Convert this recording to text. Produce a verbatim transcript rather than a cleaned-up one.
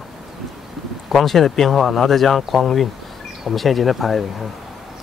光线的变化，然后再加上光晕，我们现在已经在拍了，你看。